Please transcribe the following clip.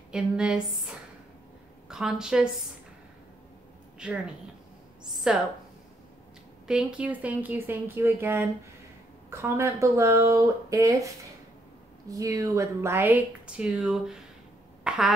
in this conscious journey. So thank you, thank you, thank you again. Comment below if you would like to have